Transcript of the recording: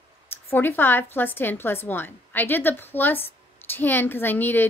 45 plus 10 plus 1. I did the plus 10 because I needed